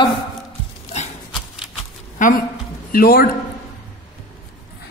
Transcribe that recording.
अब हम लोड।